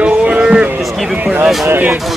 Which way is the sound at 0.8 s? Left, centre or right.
Centre.